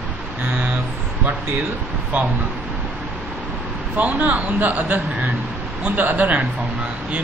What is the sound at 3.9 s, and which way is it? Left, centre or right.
Speech, right.